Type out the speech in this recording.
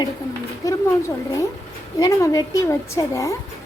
எடுக்கணும். திரும்பவும் சொல்கிறேன், இதை நம்ம வெட்டி வச்சதை.